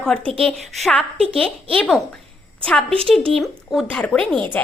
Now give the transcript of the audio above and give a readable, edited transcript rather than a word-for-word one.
ঘর থেকে সাপটিকে এবং 26টি ডিম উদ্ধার করে নিয়ে যায়।